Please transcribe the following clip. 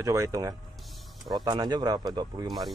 Coba hitung ya. Rotan aja berapa? 25.000.